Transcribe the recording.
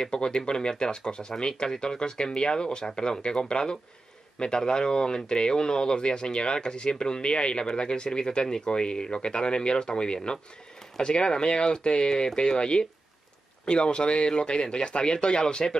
Poco tiempo en enviarte las cosas. A mí casi todas las cosas que he enviado, o sea, perdón, que he comprado, me tardaron entre 1 o 2 días en llegar, casi siempre un día, y la verdad que el servicio técnico y lo que tardan en enviarlo está muy bien, ¿no? Así que nada, me ha llegado este pedido de allí y vamos a ver lo que hay dentro. Ya está abierto, ya lo sé, pero